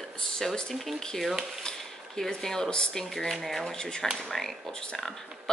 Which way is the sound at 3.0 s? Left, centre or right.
Centre.